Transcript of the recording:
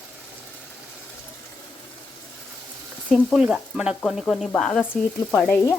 సింపుల్గా మనకు కొన్ని కొన్ని బాగా స్వీట్లు పడాయి.